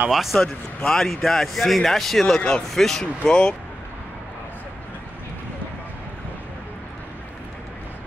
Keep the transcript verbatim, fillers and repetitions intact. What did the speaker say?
I saw this body that I seen. That shit look official, bro.